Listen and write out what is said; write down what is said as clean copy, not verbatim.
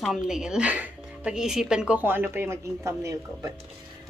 Thumbnail. Pag-iisipan ko kung ano pa yung maging thumbnail ko. But,